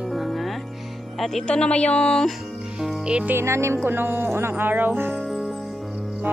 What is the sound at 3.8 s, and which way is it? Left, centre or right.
Speech, right.